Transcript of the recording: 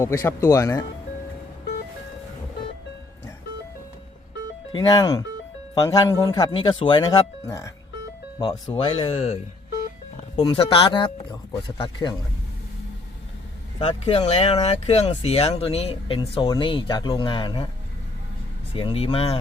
กระชับตัวนะ ที่นั่งฝั่งข้างคนขับนี่ก็สวยนะครับนะ เบาะสวยเลย ปุ่มสตาร์ทนะครับ เดี๋ยวกดสตาร์ทเครื่องก่อน สตาร์ทเครื่องแล้วนะ เครื่องเสียงตัวนี้เป็นโซนี่จากโรงงานฮะ เสียงดีมา